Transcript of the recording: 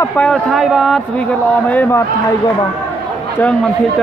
ប៉ែលថៃបាទស្វីគាត់ល្អមែនបាទថៃគាត់បាទអញ្ចឹងមិនភាគ។